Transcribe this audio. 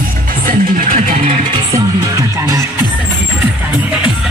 Sandeep Khatana, Sandeep Khatana, Sandeep Khatana.